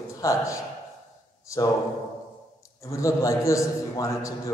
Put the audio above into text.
Touch. So it would look like this if you wanted to do